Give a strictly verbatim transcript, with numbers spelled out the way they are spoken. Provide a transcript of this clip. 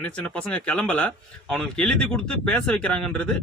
சின்ன சின்ன பசங்க கிளம்பல, அவனுங்களுக்கு எழுதி கொடுத்து பேச வைக்கிறாங்கன்றது.